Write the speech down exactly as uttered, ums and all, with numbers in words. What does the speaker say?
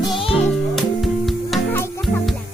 Mag-hi ka sa vlog.